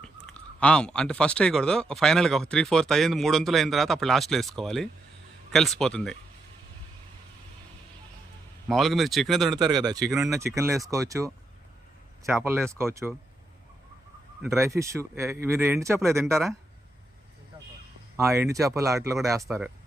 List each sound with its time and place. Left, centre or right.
0.0 s speech: centre
8.7 s speech: centre
9.6 s speech: centre
14.4 s speech: centre
18.2 s speech: centre